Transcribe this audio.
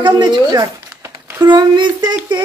Bakalım ne çıkacak. Kuromi.